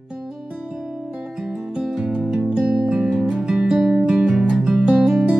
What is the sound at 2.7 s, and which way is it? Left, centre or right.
Music, centre.